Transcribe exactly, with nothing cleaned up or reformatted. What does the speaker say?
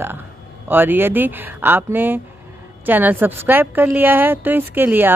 और यदि आपने चैनल सब्सक्राइब कर लिया है तो इसके लिए।